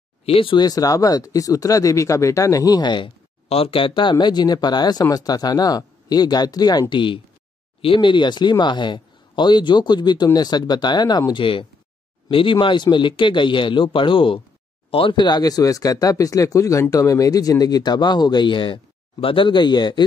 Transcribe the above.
ये सुरेश रावत इस उत्तरा देवी का बेटा नहीं है। और कहता है मैं जिन्हें पराया समझता था ना, ये गायत्री आंटी, ये मेरी असली माँ है। और ये जो कुछ भी तुमने सच बताया ना मुझे, मेरी माँ इसमें लिख के गई है, लो पढ़ो। और फिर आगे सुरेश कहता है पिछले कुछ घंटों में मेरी जिंदगी तबाह हो गई है, बदल गई है।